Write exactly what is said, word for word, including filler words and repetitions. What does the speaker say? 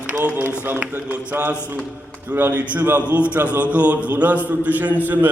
Z tamtego czasu, która liczyła wówczas około dwunastu tysięcy.